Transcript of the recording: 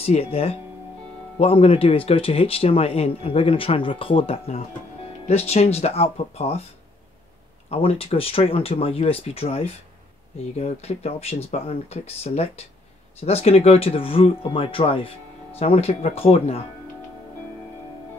See it there. What I'm going to do is go to HDMI in, and we're going to try and record that now. Let's change the output path. I want it to go straight onto my USB drive. There you go. Click the options button, click select. So that's going to go to the root of my drive. So I'm going to click record now.